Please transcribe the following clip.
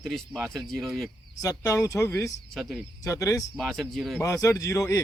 30 62 01. 9726 36 36 62 01. 62 01.